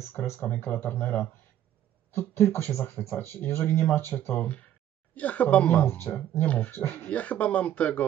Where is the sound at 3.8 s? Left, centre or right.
Left.